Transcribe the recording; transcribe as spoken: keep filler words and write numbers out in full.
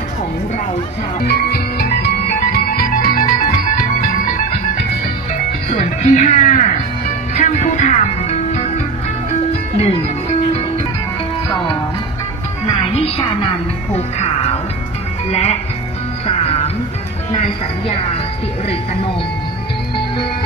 ของเราชาว ส่วนที่ห้า ช่างผู้ทำ หนึ่ง สอง นายนิชานันท์โพขาว และ สามนายสัญญาสิริตนง